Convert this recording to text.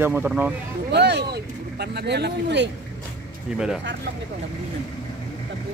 Motor non. Ima da.